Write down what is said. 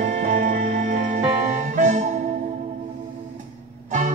(no speech)